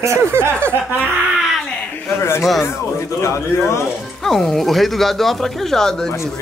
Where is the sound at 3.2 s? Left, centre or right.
Left.